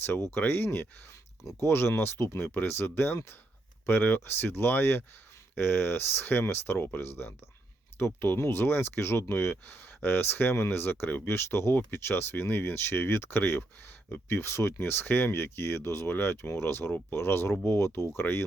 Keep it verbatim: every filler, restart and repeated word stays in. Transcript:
В Україні кожен наступний президент пересідлає е, схеми старого президента. Тобто, ну, Зеленський жодної е, схеми не закрив. Більш того, під час війни він ще відкрив півсотні схем, які дозволяють йому розгроб- розграбовувати Україну.